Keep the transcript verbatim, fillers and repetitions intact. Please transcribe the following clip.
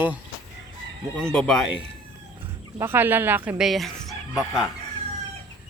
Mukhang babae. Baka lalaki ba yan? Baka.